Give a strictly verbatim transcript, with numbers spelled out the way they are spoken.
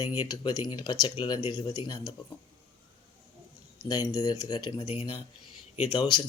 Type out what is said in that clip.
இங்கே இருக்கு பார்த்தீங்கன்னா, பச்சை கலர்லாம் தெரியுது பார்த்தீங்கன்னா அந்த பக்கம். இந்த இந்த இது எடுத்துக்காட்டு பார்த்தீங்கன்னா இது தௌசண்ட்.